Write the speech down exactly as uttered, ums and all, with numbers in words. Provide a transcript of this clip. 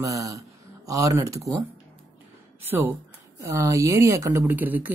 ஆர்னு எடுத்துக்குவோம். So area கண்டுபிடிக்கிறதுக்கு.